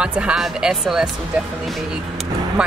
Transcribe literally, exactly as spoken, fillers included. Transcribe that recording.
To have. S L S will definitely be my